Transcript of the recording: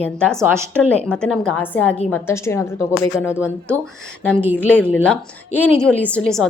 ಅಂತ. ಸೊ ಅಷ್ಟರಲ್ಲೇ ಮತ್ತೆ ನಮ್ಗೆ ಆಸೆ ಆಗಿ ಮತ್ತಷ್ಟು ಏನಾದರೂ ತೊಗೋಬೇಕನ್ನೋದು ಅಂತೂ ನಮಗೆ ಇರಲೇ ಇರಲಿಲ್ಲ. ಏನಿದೆಯೋ ಲೀಸ್ಟಲ್ಲಿ, ಸೊ.